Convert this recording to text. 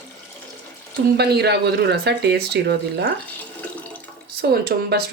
ತುಂಬ ನೀರಾಗೋದ್ರೂ ರಸ ಟೇಸ್ಟ್ ಇರೋದಿಲ್ಲ. ಸೊ ಒಂದು ಚೊಂಬಷ್ಟು.